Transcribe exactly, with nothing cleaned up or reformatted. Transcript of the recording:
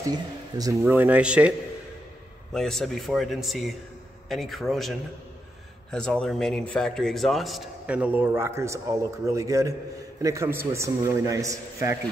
Is in really nice shape. Like I said before, I didn't see any corrosion. Has all the remaining factory exhaust, and the lower rockers all look really good. And it comes with some really nice factory